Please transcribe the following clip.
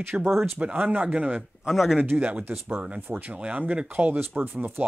Your birds, but I'm not gonna do that with this bird, unfortunately. I'm gonna call this bird from the flock.